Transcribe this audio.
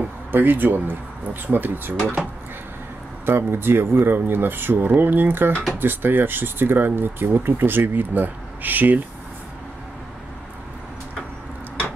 Поведенный. Вот смотрите, вот там, где выровнено все ровненько, где стоят шестигранники, вот тут уже видно щель.